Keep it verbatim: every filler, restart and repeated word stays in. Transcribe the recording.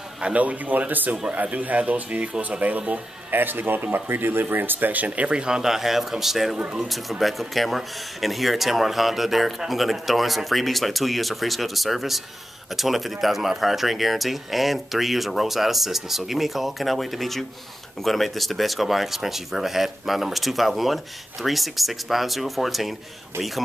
I know you wanted a silver. I do have those vehicles available. Actually going through my pre-delivery inspection. Every Honda I have comes standard with Bluetooth and backup camera. And here at Tameron Honda, Derek, I'm gonna throw in some freebies like two years of free scheduled service, a two hundred fifty thousand mile powertrain guarantee, and three years of roadside assistance. So give me a call. Cannot wait to meet you. I'm gonna make this the best car buying experience you've ever had. My number is two five one, three six six, five zero one four. When you come